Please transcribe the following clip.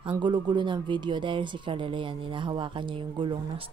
Ang gulo-gulo ng video dahil si Kalel, ayan, hinahawakan niya yung gulong ng